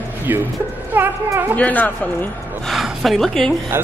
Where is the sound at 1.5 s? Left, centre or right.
Left.